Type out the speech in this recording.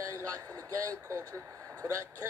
Life and the gang culture. So that came.